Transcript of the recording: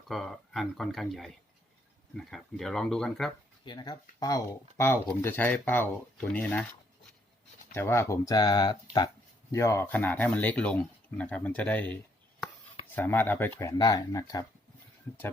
ก็อันค่อนข้างใหญ่ นะครับ เดี๋ยวลองดูกันครับโอเคนะครับ เป้าผมจะใช้เป้าตัวนี้นะ แต่ว่าผมจะตัดย่อขนาดให้มันเล็กลงนะครับ มันจะได้ สามารถเอาไปแขวนได้นะครับ จะ